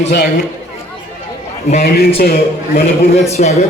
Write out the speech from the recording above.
आगमन, माऊलींचं मनपूर्वक स्वागत.